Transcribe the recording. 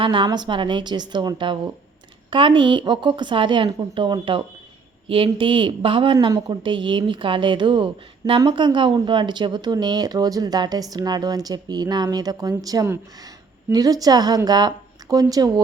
నామస్మరణే చేస్తూ ఉంటావు. కానీ ఒక్కొక్కసారి అనుకుంటూ ఉంటావు, ఏంటి బాబాను నమ్ముకుంటే ఏమీ కాలేదు, నమ్మకంగా ఉండు అని చెబుతూనే రోజులు దాటేస్తున్నాడు అని చెప్పి నా మీద కొంచెం నిరుత్సాహంగా కొంచెం.